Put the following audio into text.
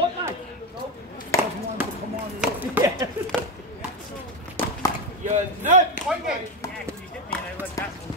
Doesn't want to come on. Yeah. You're nuts. One game. Yeah, you hit me and I let that one.